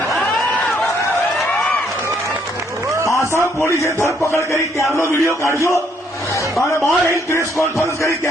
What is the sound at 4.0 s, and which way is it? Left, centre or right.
Speech, left.